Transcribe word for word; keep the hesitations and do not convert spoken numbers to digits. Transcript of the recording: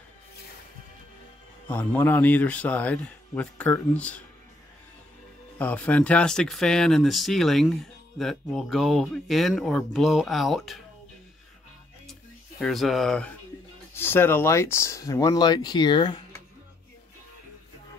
On one on either side with curtains. A fantastic fan in the ceiling that will go in or blow out. There's a set of lights, one light here.